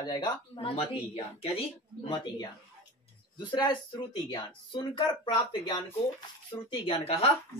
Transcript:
जाएगा मति ज्ञान। क्या जी? मति ज्ञान। दूसरा है श्रुति ज्ञान। सुनकर प्राप्त ज्ञान को श्रुति ज्ञान कहा।